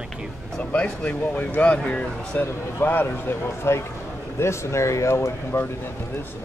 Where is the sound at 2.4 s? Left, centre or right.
Left.